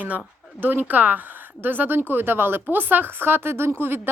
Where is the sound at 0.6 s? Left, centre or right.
Right.